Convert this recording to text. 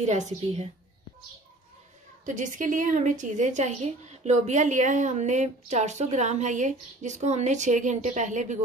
Recipe है। तो जिसके लिए हमें चीज़ें चाहिए, लोबिया लिया है हमने 400 ग्राम है ये, जिसको हमने 6 घंटे पहले भिगो।